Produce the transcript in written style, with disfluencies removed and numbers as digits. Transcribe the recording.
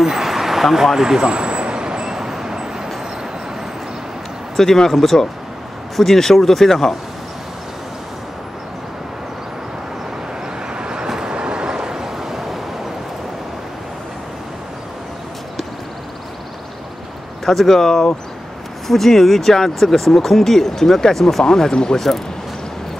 繁华的地方。这地方很不错，附近的收入都非常好。它这个附近有一家这个什么空地，准备要盖什么房子，还是怎么回事？